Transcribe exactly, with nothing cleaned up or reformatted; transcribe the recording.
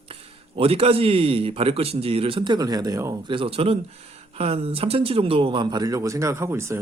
어디까지 바를 것인지를 선택을 해야 돼요. 그래서 저는 한 삼 센티미터 정도만 바르려고 생각하고 있어요.